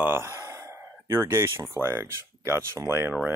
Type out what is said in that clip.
Irrigation flags. Got some laying around.